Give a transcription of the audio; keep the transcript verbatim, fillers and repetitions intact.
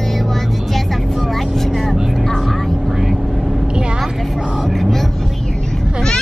It was just a selection of the eye. Yeah. Of the frog. It was weird.